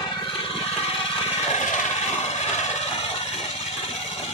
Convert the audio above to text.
(no speech)